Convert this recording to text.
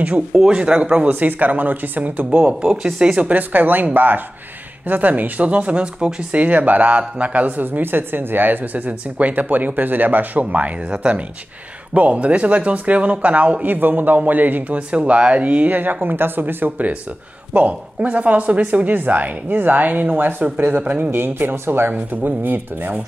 Hoje trago pra vocês, cara, uma notícia muito boa. Poco X6, seu preço caiu lá embaixo. Exatamente, todos nós sabemos que o Poco X6 já é barato, na casa dos seus R$ 1.700, 1.750, porém o preço dele abaixou mais, exatamente. Bom, então deixa o like, se inscreva no canal e vamos dar uma olhadinha então no celular e já já comentar sobre o seu preço. Bom, começar a falar sobre seu design. Design não é surpresa pra ninguém que ele é um celular muito bonito, né? Um